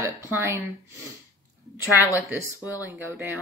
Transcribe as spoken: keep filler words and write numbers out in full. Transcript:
It plain. Try to let this swelling go down.